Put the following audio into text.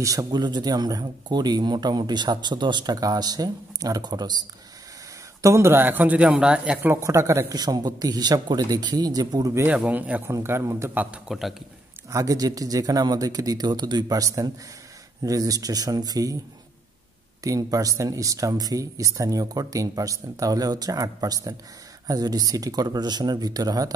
হিসাবগুলো যদি আমরা করি মোটামুটি 710 টাকা আসে আর খরচ। তো বন্ধুরা, এখন যদি আমরা 1 লক্ষ টাকার একটি সম্পত্তি হিসাব করে দেখি যে পূর্বে এবং এখনকার মধ্যে পার্থক্যটা কি। আগে যেখানে আমাদেরকে দিতে হতো 2% রেজিস্ট্রেশন ফি, 3% স্টাম্প ফি, স্থানীয় কর 3%, তাহলে হচ্ছে 8%। আর যদি সিটি কর্পোরেশনের ভিতরে হয়।